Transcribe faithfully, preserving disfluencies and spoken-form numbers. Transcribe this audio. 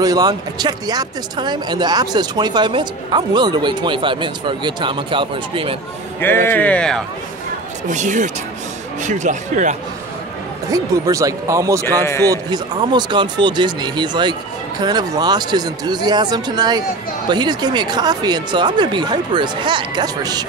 Really long. I checked the app this time, and the app says twenty-five minutes. I'm willing to wait twenty-five minutes for a good time on California Screamin'. Yeah. You're, you're, you're, I think Boober's like almost yeah. gone full. He's almost gone full Disney. He's like kind of lost his enthusiasm tonight, but he just gave me a coffee, and so I'm gonna be hyper as heck. That's for sure.